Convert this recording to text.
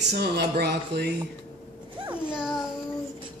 Some of my broccoli. No.